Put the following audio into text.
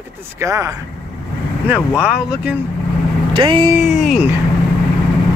Look at the sky. Isn't that wild looking? Dang!